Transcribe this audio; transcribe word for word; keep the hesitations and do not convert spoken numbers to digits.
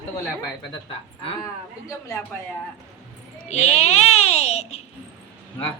లేపాయ పెద్దత్త. బుజ్జమ్మ లేపాయా. ఏ. ఆ.